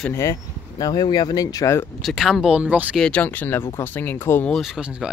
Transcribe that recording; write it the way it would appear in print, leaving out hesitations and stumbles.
Here. Now here we have an intro to Camborne Roskear Junction level crossing in Cornwall. This crossing's got